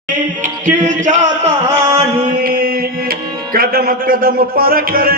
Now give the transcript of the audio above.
खींचा तानी, कदम कदम पर।